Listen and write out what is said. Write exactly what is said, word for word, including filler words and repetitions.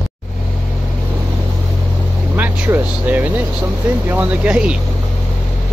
Mattress there, isn't it? Something behind the gate.